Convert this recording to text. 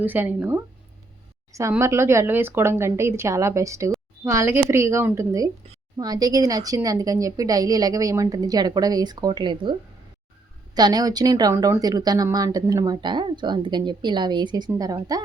చూసాను నేను. సమ్మర్లో జడలు వేసుకోవడం కంటే ఇది చాలా బెస్ట్, వాళ్ళకే ఫ్రీగా ఉంటుంది. మా అత్తయ్యకి ఇది నచ్చింది, అందుకని చెప్పి డైలీ ఇలాగే వేయమంటుంది. జడ కూడా వేసుకోవట్లేదు. తనే వచ్చి నేను రౌండ్ రౌండ్ తిరుగుతానమ్మా అంటుంది అనమాట. సో అందుకని చెప్పి ఇలా వేసేసిన తర్వాత.